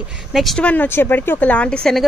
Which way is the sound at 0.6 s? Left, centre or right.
Centre.